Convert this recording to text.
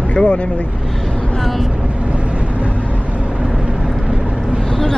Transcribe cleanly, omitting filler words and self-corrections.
Come on, Emily. Hold